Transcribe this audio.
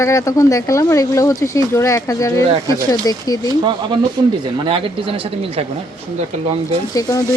টাকার এতক্ষণ দেখালাম, আর এগুলো হচ্ছে সেই জোড়া 1000-এর কিছু দেখিয়ে দিই। সব আবার নতুন ডিজাইন, মানে আগের ডিজাইনের সাথে মিল থাকবে না। সুন্দর একটা লং বেল, যে কোনো।